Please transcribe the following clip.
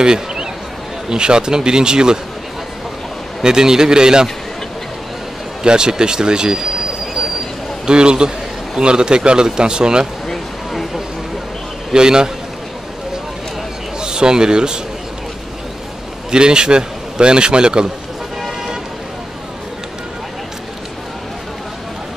Evi inşaatının birinci yılı nedeniyle bir eylem gerçekleştirileceği duyuruldu. Bunları da tekrarladıktan sonra yayına son veriyoruz. Direniş ve dayanışmayla kalın.